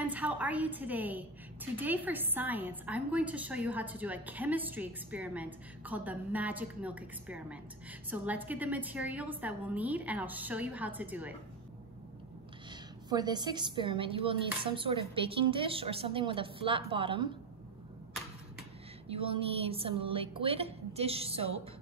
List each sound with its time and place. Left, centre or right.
0.0 s a woman's voice: centre
13.1 s a woman's voice: centre
19.0 s a woman's voice: centre